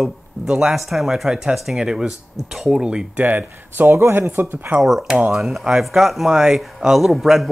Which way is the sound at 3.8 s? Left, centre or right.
Right.